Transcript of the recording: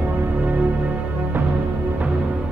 (no speech)